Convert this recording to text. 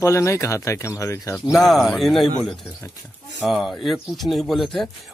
पहले नहीं कहा था कि हम भाभी के साथ ना, ये नहीं बोले थे। अच्छा। हाँ, ये कुछ नहीं बोले थे।